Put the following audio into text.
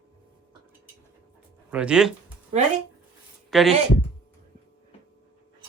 Ready? Ready? Get it.